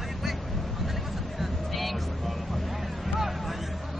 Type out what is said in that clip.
Next.